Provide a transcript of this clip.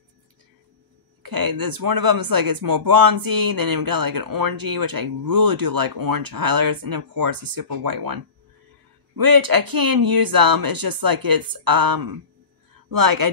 Okay, this one of them is like it's more bronzy. Then we got like an orangey, which I really do like orange highlighters. And of course, a super white one, which I can use them. It's just like it's, like I